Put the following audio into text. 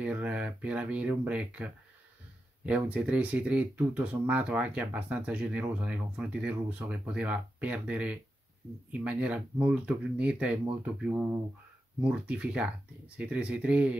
Per avere un break. È un 6-3-6-3 tutto sommato anche abbastanza generoso nei confronti del russo, che poteva perdere in maniera molto più netta e molto più mortificante. 6-3-6-3.